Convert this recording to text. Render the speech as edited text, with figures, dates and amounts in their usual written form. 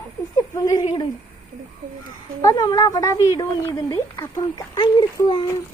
സ്റ്റെപ്പും കയറി. അപ്പൊ നമ്മൾ അവിടെ ആ വീട് മുങ്ങിയതുണ്ട്. അപ്പൊ നമുക്ക് അങ്ങോട്ട് പോവാം.